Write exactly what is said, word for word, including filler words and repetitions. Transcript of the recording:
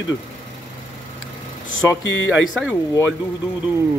Só que aí saiu o óleo do, do, do,